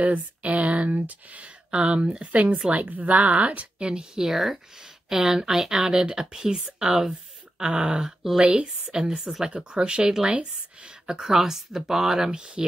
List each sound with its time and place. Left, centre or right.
0.0 s speech: right
1.7 s speech: right
2.3 s speech: right
3.8 s speech: right
4.2 s speech: centre
7.5 s speech: right
10.9 s a woman's voice: right
11.3 s speech: centre
12.3 s speech: right